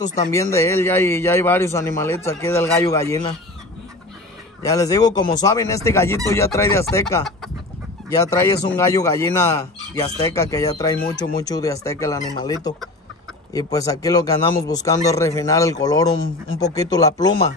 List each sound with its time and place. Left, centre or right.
0.0 s speech: centre
0.3 s speech: centre
4.6 s speech: centre